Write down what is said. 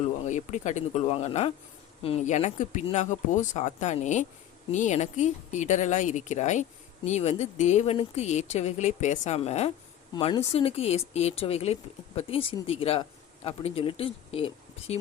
கொள்வாங்க. எப்படி கடிந்து கொள்வாங்கன்னா, எனக்கு பின்னாக போ சாத்தானே, நீ எனக்கு இடரலாக இருக்கிறாய், நீ வந்து தேவனுக்கு ஏற்றவைகளை பேசாமல் மனுஷனுக்கு ஏற்றவைகளை பற்றி சிந்திக்கிறா அப்படின்னு சொல்லிட்டு.